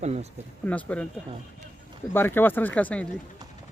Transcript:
50 पर्यंत. 50पर्यंत. बारक्या वासराची काय सांगितली?